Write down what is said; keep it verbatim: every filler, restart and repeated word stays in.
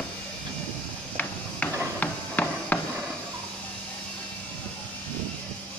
(no speech)